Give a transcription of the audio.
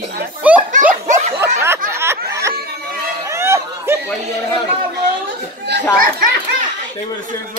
Why you got to huddle? They were the same.